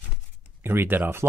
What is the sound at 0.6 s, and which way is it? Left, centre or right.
Speech, right.